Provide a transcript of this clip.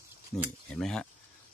นี่เห็นไหมฮะ